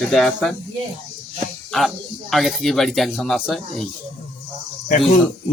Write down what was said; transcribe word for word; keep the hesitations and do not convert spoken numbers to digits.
দেয়া আছে। আর আগে থেকে বাড়িতে একজন আছে। এই এখন।